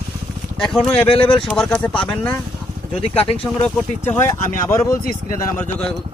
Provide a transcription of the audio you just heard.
এখনও অ্যাভেলেবেল সবার কাছে পাবেন না। যদি কাটিং সংগ্রহ করতে ইচ্ছে হয়, আমি আবারও বলছি, স্ক্রিনে দেওয়া নাম্বার যোগাযোগ।